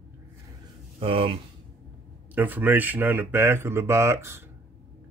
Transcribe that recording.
Information on the back of the box.